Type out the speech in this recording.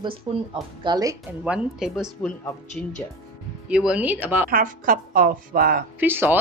Tablespoon of garlic and 1 tablespoon of ginger. You will need about half cup of fish sauce.